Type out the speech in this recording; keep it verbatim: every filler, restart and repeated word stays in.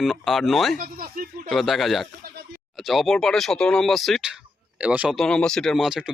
আর নয়, এবার দেখা যাক। আচ্ছা, অপর পারে সতেরো নম্বর সিট। এবার সতেরো নম্বর সিটের মাছ একটু।